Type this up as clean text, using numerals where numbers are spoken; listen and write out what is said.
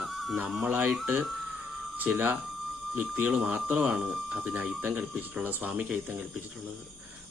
നമ്മളായിട്ട് ചില വ്യക്തികൾ മാത്രമാണ് അതിന് അയിത്തം കൽപ്പിച്ചിട്ടുള്ളത്, സ്വാമിക്ക് അയിത്തം കൽപ്പിച്ചിട്ടുള്ളത്.